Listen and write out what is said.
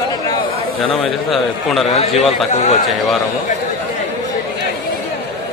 జనం అయితే ఎక్కువ ఉన్నారు కానీ జీవాలు తక్కువగా వచ్చాయి ఈ వారము.